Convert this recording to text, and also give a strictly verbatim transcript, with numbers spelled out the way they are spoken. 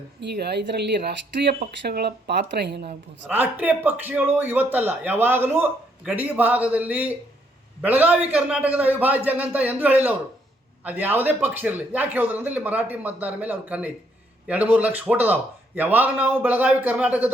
ಈಗ ಇದರಲ್ಲಿ ರಾಷ್ಟ್ರೀಯ ಪಕ್ಷಗಳ ಪಾತ್ರ ಏನಾಗ್ಬೋದು ಸರ್? ರಾಷ್ಟ್ರೀಯ ಪಕ್ಷಗಳು ಇವತ್ತಲ್ಲ, ಯಾವಾಗಲೂ ಗಡಿ ಭಾಗದಲ್ಲಿ ಬೆಳಗಾವಿ ಕರ್ನಾಟಕದ ಅವಿಭಾಜ್ಯ ಅಂಗ ಅಂತ ಎಂದೂ ಹೇಳಿಲ್ಲ ಅವರು. ಅದು ಯಾವುದೇ ಪಕ್ಷ ಇರಲಿ. ಯಾಕೆ ಹೇಳಿದ್ರು ಅಂದ್ರೆ ಇಲ್ಲಿ ಮರಾಠಿ ಮತದಾರ ಮೇಲೆ ಅವ್ರ ಕಣ್ಣೈತಿ. ಎರಡು ಮೂರು ಲಕ್ಷ ಓಟ್ ಅದಾವೆ. ಯಾವಾಗ ನಾವು ಬೆಳಗಾವಿ ಕರ್ನಾಟಕದ.